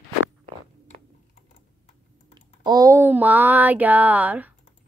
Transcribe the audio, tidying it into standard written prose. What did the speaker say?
Oh my god.